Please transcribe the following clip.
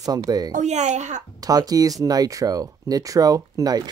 Something. Oh yeah, I have. Takis Nitro. Nitro.